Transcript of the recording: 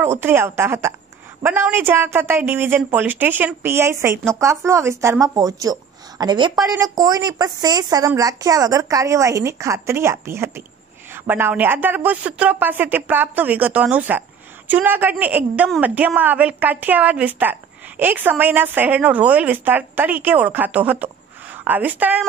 ઉતરી આવતા હતા. બનાવની જાણ થતાં division police station PI સહિતનો કાફલો આ વિસ્તારમાં પહોંચ્યો અને વેપારીને કોઈની પર શરમ રાખ્યા વગર કાર્યવાહીની ખાતરી આપી હતી. બનાવની આધારભૂત સૂત્રો પાસેથી પ્રાપ્ત વિગતો અનુસાર જૂનાગઢની એકદમ મધ્યમાં આવેલ કાઠિયાવાડ વિસ્તાર એક સમયના શહેરનો રોયલ વિસ્તાર તરીકે ઓળખાતો હતો. આ વિસ્તારમાં